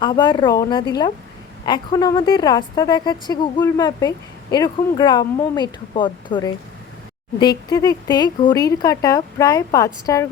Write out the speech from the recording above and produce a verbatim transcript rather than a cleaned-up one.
আবার রওনা দিলাম। এখন আমাদের রাস্তা দেখাচ্ছে গুগল ম্যাপে এরকম গ্রাম্য মেঠো পথ ধরে। দেখতে দেখতে ঘড়ির কাঁটা প্রায় পাঁচটার।